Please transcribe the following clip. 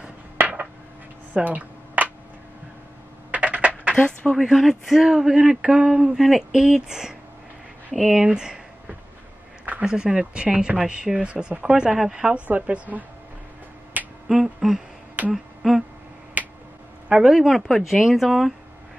So that's what we're gonna do. We're gonna go, we're gonna eat, and I'm just gonna change my shoes because of course I have house slippers on. I really want to put jeans on.